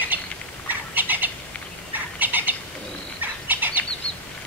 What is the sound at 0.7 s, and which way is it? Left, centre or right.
Cat, right.